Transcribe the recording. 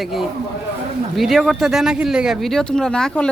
কি ভিডিও করতে দেয় না কি লেগে? ভিডিও তোমরা না করলে।